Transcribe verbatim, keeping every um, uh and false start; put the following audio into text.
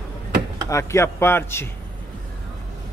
Aqui a parte.